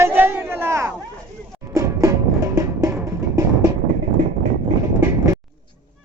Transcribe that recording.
Jai Etela.